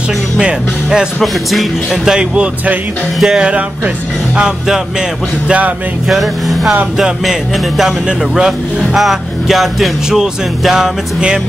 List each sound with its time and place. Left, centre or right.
0.4 s speech: centre
1.2 s speech: centre
1.9 s speech: centre
6.0 s speech: centre